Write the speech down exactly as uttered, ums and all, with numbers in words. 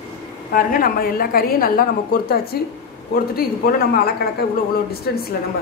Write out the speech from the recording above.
பாருங்கள், நம்ம எல்லா கறியும் நல்லா நம்ம கொறுத்தாச்சு. கொறுத்துட்டு இது போல் நம்ம அளக்களக்க இவ்வளோ இவ்வளோ டிஸ்டன்ஸில் நம்ம.